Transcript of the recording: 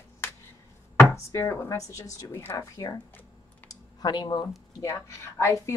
Spirit, what messages do we have here? Honeymoon. Yeah. I feel